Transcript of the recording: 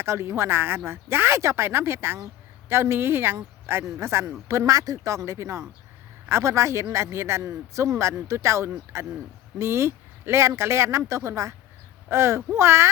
เกาหลีหัวหน้างานว่า ยายเจ้าไปนำเฮ็ดหยัง เจ้าหนีเฮ็ดหยัง อันว่าซั่น เพิ่นมาถูกต้องเด้พี่น้อง เอา เพิ่นว่าเห็นอันซุมอันตุ๊เจ้าอันหนี แล่นก็แล่นนำตัวเพิ่นว่า เออ หัว